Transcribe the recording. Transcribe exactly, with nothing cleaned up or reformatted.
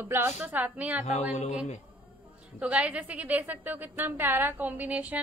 Blouse तो साथ में ही आता होगा हाँ, ऑल ओवर इनके। में। तो गाइस जैसे कि देख सकते हो कितना प्यारा कॉम्बिनेशन।